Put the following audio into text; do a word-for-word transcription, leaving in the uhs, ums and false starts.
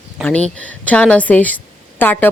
आणि छान असे ताटं.